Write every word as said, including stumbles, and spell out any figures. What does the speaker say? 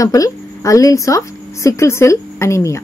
Example, alleles of sickle cell anemia.